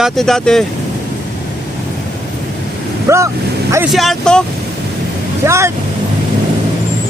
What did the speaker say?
Dati-dati. Bro, ayun si Art to. Si Art.